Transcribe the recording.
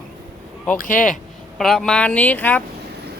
โอเค ประมาณนี้ครับ